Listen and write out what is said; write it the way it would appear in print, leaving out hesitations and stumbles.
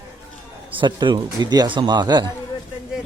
சற்று வித்தியாசமாக.